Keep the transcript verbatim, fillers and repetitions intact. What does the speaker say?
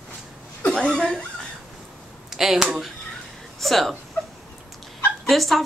Anywho, so this topic.